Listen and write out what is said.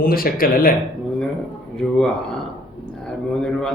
3 shekel അല്ലേ? 3 രൂപ, 3 രൂപ.